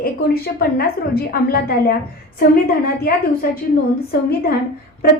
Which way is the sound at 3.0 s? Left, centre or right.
Left.